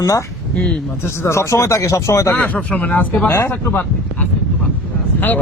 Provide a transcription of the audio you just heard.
না? সব সময় থাকে, সব সময় থাকে। সব সময় না, আজকে বাতাসটা একটু বাড়তি।